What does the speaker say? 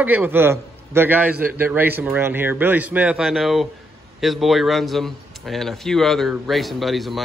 I'll get with the guys that race them around here. Billy Smith, I know his boy runs them, and a few other racing buddies of mine.